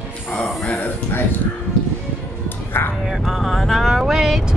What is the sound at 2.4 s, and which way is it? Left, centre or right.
Music, left.